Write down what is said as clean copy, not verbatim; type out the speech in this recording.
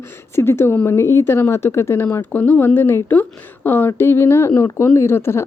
ಸಿಡಿ ತೊಗೊಂಬನ್ನಿ, ಈ ಥರ ಮಾತುಕತೆನ ಮಾಡ್ಕೊಂಡು ಒಂದು ನೈಟು ಟಿವಿನ ನೋಡ್ಕೊಂಡು ಇರೋ ಥರ.